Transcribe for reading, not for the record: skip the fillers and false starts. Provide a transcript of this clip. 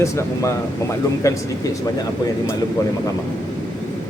Nak memaklumkan sedikit sebanyak apa yang dimaklumkan oleh mahkamah.